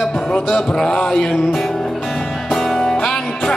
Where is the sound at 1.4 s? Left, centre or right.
Centre.